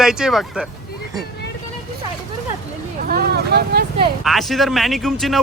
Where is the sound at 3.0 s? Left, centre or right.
Right.